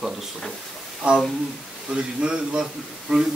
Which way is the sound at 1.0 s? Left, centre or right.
Right.